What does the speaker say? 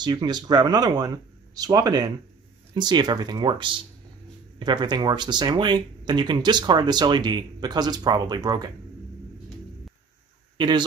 So you can just grab another one, swap it in, and see if everything works. If everything works the same way, then you can discard this LED because it's probably broken. It is